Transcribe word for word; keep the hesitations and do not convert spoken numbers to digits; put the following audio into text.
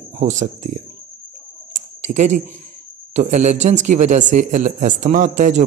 हो सकती है। ठीक है जी। तो एलर्जेंस की वजह से अस्थमा होता है जो।